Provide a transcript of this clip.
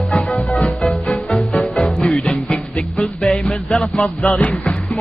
Nu denk ik dikwijls bij mezelf, was dat eens.